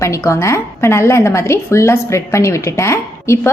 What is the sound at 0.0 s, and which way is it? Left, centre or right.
A woman's voice, left.